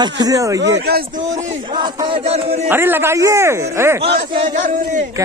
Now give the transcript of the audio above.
अरे लगाइए।